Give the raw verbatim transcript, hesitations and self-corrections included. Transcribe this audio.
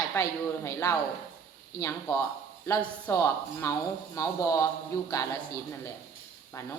ไปอยู่ให้เล่า อิหยังเกาะเราสอบเหมาเหมาบออยู่กาฬสินธุ์นั่นแหละ บ้านหนอง